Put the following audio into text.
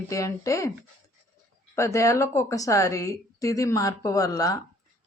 అంటే 10 ఏళ్ళకు ఒకసారి తిథి మార్పు వల్ల.